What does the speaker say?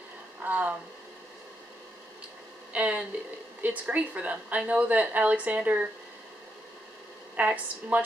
And it's great for them. I know that Alexander acts much